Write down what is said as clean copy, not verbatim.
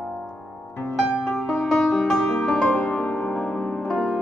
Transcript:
(no speech)